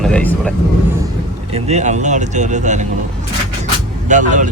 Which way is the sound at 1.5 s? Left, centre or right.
Right.